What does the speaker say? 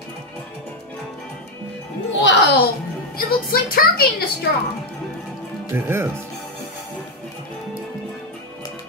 Whoa! It looks like turkey in the straw. It is.